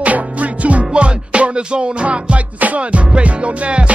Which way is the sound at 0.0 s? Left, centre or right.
Right.